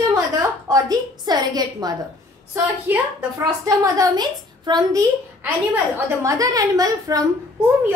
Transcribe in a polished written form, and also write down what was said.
Mother or the surrogate mother. So here the foster mother means from the animal or the mother animal from whom you